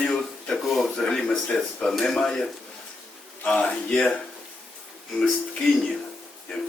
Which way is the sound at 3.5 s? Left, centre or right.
Left.